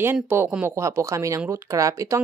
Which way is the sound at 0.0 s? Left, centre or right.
Right.